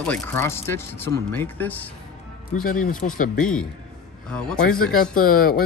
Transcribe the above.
Like cross stitch? Did someone make this? Who's that even supposed to be? Why has it got the?